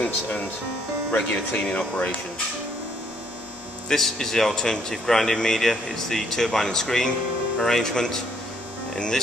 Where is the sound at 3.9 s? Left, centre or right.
Centre.